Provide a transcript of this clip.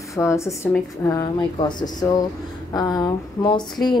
Systemic mycosis. So mostly